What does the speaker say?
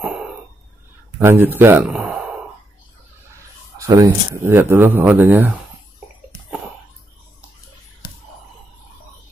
Lanjutkan. Sorry, lihat dulu kodenya.